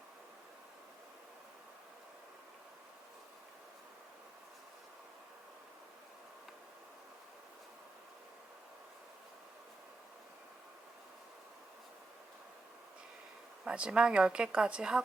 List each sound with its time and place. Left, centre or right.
13.7 s speech: centre